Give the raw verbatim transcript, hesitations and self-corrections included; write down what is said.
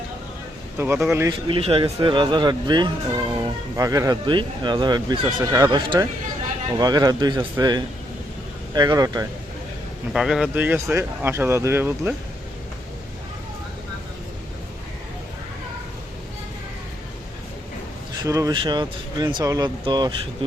তো গতকাল ইলিশ ইলিশ হয়ে গেছে রাজারহাট বি ও বাগেরহাট দুই। রাজারহাট বিচ আছে সাড়ে দশটায় ও বাগেরহাট দুই আছে এগারোটায়। বাগেরহাট দুই গেছে আসা যাওয়া দুইয়ের বদলে। সুরভি সাত, প্রিন্স আওলাদ দশ।